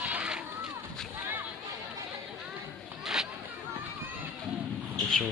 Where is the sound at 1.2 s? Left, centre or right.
Right.